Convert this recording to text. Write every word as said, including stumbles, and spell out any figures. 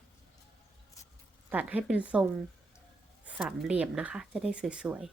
ตัดให้เป็นทรง สามเหลี่ยมนะคะ จะได้สวยๆ